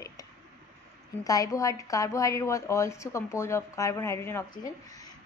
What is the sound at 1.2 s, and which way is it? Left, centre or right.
Speech, centre.